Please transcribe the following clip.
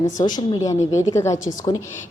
Social మీడియాని వేదికగా చేసుకుని.